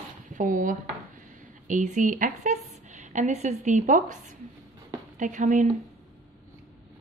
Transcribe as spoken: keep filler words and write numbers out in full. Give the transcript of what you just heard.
For easy access. And this is the box they come in.